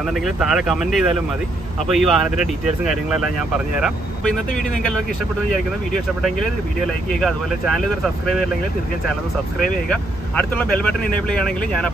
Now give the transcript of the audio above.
എന്നുണ്ടെങ്കിൽ താഴെ കമൻറ്റ് ചെയ്താലും മതി. അപ്പോൾ ഈ വാഹനത്തിന്റെ ഡീറ്റെയിൽസും കാര്യങ്ങളെല്ലാം ഞാൻ പറഞ്ഞുതരാം. അപ്പോൾ ഇന്നത്തെ വീഡിയോ നിങ്ങൾക്ക് എല്ലാവർക്കും ഇഷ്ടപ്പെട്ടെന്ന് വിചാരിക്കുന്നു. വീഡിയോ ഇഷ്ടപ്പെട്ടെങ്കിൽ വീഡിയോ ലൈക്ക് ചെയ്യുക. അതുപോലെ ചാനൽ ഇതുവരെ സബ്സ്ക്രൈബ് ചെയ്തില്ലെങ്കിൽ തീർച്ചയായും ചാനൽ സബ്സ്ക്രൈബ് ചെയ്യുക. അടുത്തുള്ള bell button enable ചെയ്യുകയാണെങ്കിൽ ഞാൻ